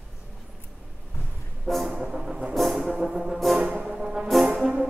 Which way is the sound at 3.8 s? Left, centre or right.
Centre.